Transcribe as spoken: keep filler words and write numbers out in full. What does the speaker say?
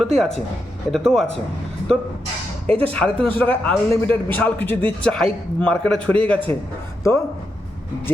আছে, এটাতেও আছে। তো এই যে সাড়ে তিনশো টাকায় আনলিমিটেড বিশাল কিছু দিচ্ছে, হাই মার্কেটে ছড়িয়ে গেছে। তো।